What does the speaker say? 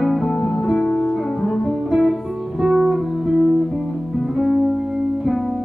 (no speech)